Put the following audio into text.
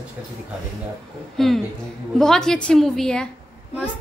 करके दिखा देंगे आपको। बहुत ही अच्छी मूवी है, मस्त।